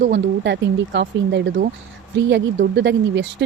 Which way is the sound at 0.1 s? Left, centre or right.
Right.